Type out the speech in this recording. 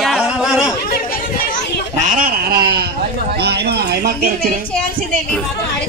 రారా రారా. హైమా వచ్చారు. చేయాల్సిందే, మేము మాత్రం.